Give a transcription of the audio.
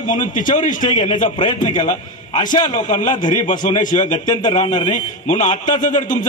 म्हणून तिच्यावरही स्टे घेण्याचा प्रयत्न केला. अशा लोकांना घरी बसवण्याशिवाय गत्यंतर राहणार नाही. म्हणून आत्ताचं जर तुमचं